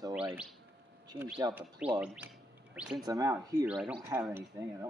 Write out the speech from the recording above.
So I changed out the plug, but since I'm out here, I don't have anything. I don't